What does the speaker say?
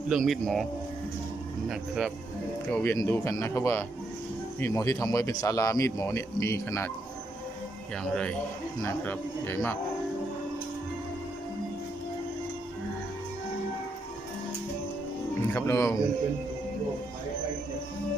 เรื่องมีดหมอ นะครับ ก็เวียนดูกันนะครับว่า มีดหมอที่ทำไว้เป็นศาลามีดหมอเนี่ยมีขนาด อย่างไรนะครับ ใหญ่มาก ครับแล้ว